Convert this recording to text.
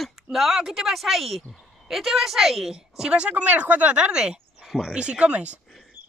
No, ¿qué te vas a ir? ¿Qué te vas a ir? Si vas a comer a las 4 de la tarde. Madre. ¿Y si comes?